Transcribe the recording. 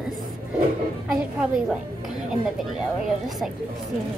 I should probably like end the video or you'll just like see me.